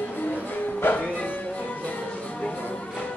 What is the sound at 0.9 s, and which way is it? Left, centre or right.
Music, left.